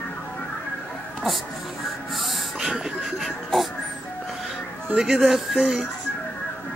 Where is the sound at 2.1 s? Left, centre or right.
Centre.